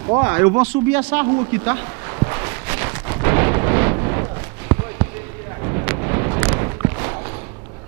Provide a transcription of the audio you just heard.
Ó, eu vou subir essa rua aqui, tá?